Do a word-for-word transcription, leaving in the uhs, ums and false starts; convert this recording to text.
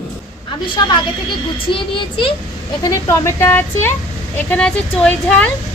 আমি সব আগে থেকে গুছিয়ে নিয়েছি। এখানে টমেটো আছে, এখানে আছে চই ঝাল।